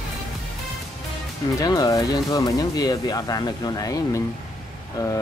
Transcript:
អញ្ចឹងយើងធ្វើមិញហ្នឹងវាអត់ run នៅខ្លួនឯងមិញ។